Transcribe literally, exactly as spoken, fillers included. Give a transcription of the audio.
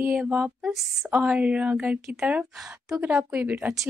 वापस और घर की तरफ। तो अगर आपको ये वीडियो अच्छी।